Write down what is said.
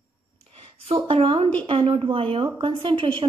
So around the anode wire, concentration